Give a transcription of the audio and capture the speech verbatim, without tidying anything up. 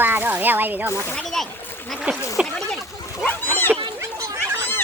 આ જો વેવ આવી, જો મોટી. લાગી જાય. માથું અડી ગયું, માથું અડી ગયું ને? અડી ગયું.